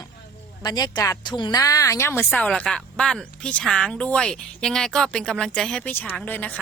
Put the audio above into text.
บรรยากาศทุ่งนาย่ามมือเศร้าละกะบ้านพี่ช้างด้วย ยังไงก็เป็นกำลังใจให้พี่ช้างด้วยนะคะ